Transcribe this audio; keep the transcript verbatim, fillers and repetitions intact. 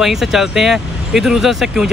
वहीं से चलते हैं, इधर उधर से क्यों।